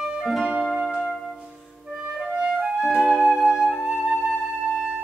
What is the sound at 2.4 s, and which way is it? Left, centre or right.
Music, centre.